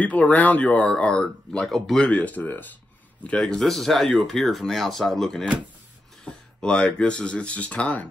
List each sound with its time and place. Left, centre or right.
0.0 s speech: centre
2.0 s speech: centre
3.3 s speech: centre